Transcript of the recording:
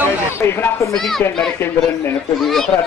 Even achter muziektent met de kinderen en dan kunt u.